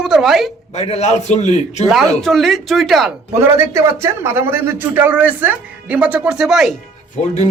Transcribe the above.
কবুতর ভাই? ভাই, এটা লাল চল্লি। লাল চল্লি চুইটাল। বন্ধুরা দেখতে পাচ্ছেন মাথার মধ্যে কিন্তু চুইটাল রয়েছে। ডিম বাচ্চা করছে ভাই? ফুল ডিম।